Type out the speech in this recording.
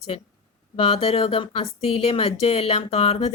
വാതരോഗം അസ്ഥിയിലെ മജ്ജയെല്ലാം കാർന്നു.